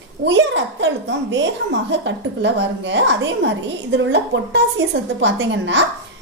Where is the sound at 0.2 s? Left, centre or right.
Right.